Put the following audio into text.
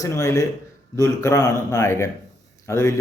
സിനിമയിൽ ദുൽഖറാണ് നായകൻ. അത് വലിയ.